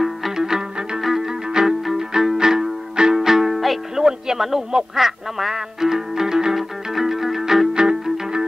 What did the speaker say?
ហើយខ្លួនជាមនុស្សមុខហនុមាន។